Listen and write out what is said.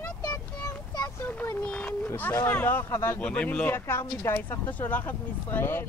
לתת להם קצת דובונים? לא, לא, חבל, דובונים זה יקר מדי, סבתא שולחת מישראל.